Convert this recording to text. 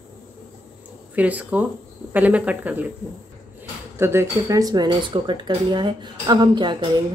फिर इसको पहले मैं कट कर लेती हूँ। तो देखिए फ्रेंड्स, मैंने इसको कट कर लिया है। अब हम क्या करेंगे,